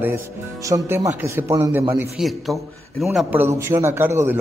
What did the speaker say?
Son temas que se ponen de manifiesto en una producción a cargo de